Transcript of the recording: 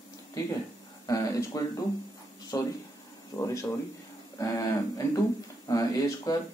ठीक है, equal to sorry into a square।